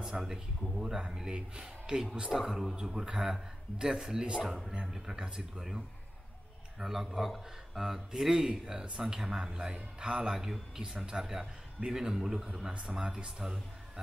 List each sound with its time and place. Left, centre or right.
0.1 s a man's voice: centre
6.8 s a man's voice: centre; by 10.3 s right
10.3 s a man's voice: centre
12.9 s speech: right
13.4 s a man's voice: centre